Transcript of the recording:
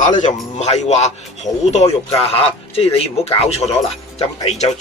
咧就唔係話好多肉㗎吓，即係你唔好搞錯咗嗱，浸皮就。